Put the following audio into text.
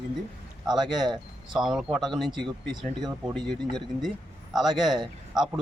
అలాగే సామర్లకోట నుంచి ప్రెసిడెంట్ కింద పోటీ చేయడం జరిగింది. అలాగే అప్పుడు.